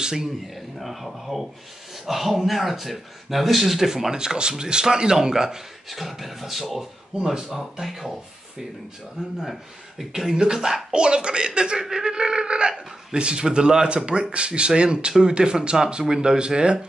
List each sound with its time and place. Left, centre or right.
0.0 s speech: centre
0.7 s speech: centre
9.4 s speech: centre